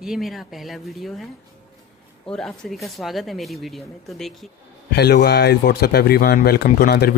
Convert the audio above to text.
ये मेरा पहला वीडियो है और आप सभी का स्वागत है मेरी वीडियो में। तो देखिए। Hello guys, what's up everyone, welcome to another.